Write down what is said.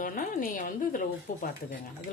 நீங்கள் வந்து இதில் உப்பு பார்த்துக்கோங்க. அதில்.